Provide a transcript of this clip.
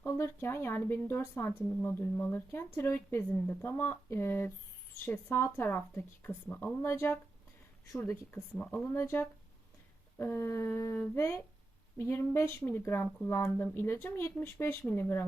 Alırken, yani benim 4 santimlik nodülümü alırken tiroid bezinin de sağ taraftaki kısmı alınacak. Şuradaki kısmı alınacak. Ve 25 mg kullandığım ilacım 75 mg.